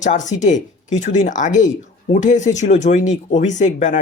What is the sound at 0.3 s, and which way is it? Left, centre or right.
Speech, left.